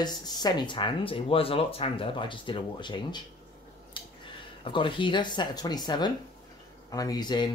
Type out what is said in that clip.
Semi-tanned. It was a lot tander, but I just did a water change. I've got a heater set at 27, and I'm using